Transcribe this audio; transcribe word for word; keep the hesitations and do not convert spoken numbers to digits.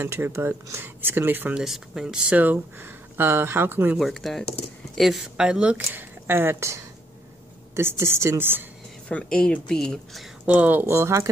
Center, but it's gonna be from this point. So uh, how can we work that? If I look at this distance from A to B, well, well, how can